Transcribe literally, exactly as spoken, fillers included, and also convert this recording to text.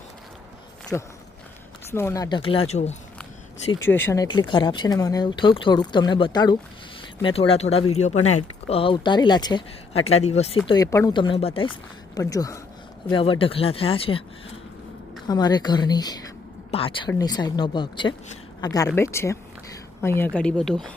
જો, સ્નોના ઢગલા જુઓ. સિચ્યુએશન એટલી ખરાબ છે ને, મને એવું થયું કે થોડુંક તમને બતાડું. મેં થોડા થોડા વિડીયો પણ એડ ઉતારેલા છે આટલા દિવસથી, તો એ પણ હું તમને બતાવીશ. પણ જો, હવે આવા ઢગલા થયા છે. અમારે ઘરની પાછળની સાઈડનો ભાગ છે. આ ગાર્બેજ છે. અહીંયા ગાડી બધું.